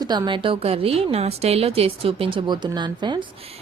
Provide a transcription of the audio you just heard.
Tomato curry నా స్టైల్లో చేసి చూపించబోతున్నాను ఫ్రెండ్స్.